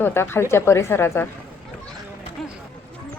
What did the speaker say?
होता खालच्या परिसराचा.